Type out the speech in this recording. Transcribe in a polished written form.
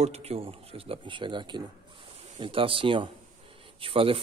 Que eu não sei se dá pra enxergar aqui, né? Ele tá assim, ó. De fazer.